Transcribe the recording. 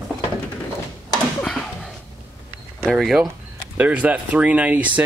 There we go. There's that 396.